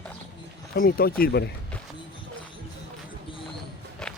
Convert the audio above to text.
เขามีโต๊ะจีนบ่เนี่ย